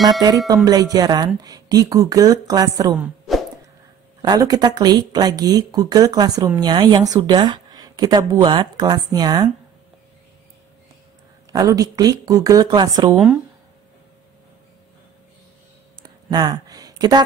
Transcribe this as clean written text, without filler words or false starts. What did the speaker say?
Materi pembelajaran di Google Classroom. Lalu kita klik lagi Google Classroom-nya yang sudah kita buat kelasnya. Lalu diklik Google Classroom. Nah, kita